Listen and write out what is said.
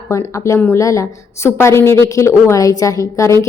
आपण आपल्या मुलाला सुपारीने देखील ओवाळायचं आहे, कारण की.